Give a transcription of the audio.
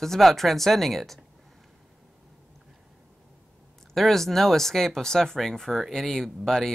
So it's about transcending it. There is no escape of suffering for anybody